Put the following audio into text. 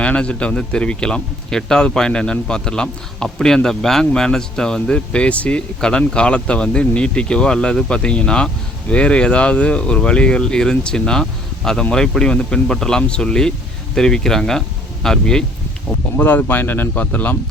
மேனேஜர்கிட்ட வந்து தெரிவிக்கலாம். எட்டாவது பாயிண்ட் என்னென்னு பார்த்துடலாம். அப்படி அந்த பேங்க் மேனேஜர்கிட்ட வந்து பேசி கடன் காலத்தை வந்து நீட்டிக்கவோ அல்லது பார்த்திங்கன்னா வேறு ஏதாவது ஒரு வழிகள் இருந்துச்சுன்னா அதை முறைப்படி வந்து பின்பற்றலாம்னு சொல்லி தெரிவிக்கிறாங்க ஆர்பிஐ. ஒன்பதாவது பாயிண்ட் என்னென்னு பார்த்துடலாம்.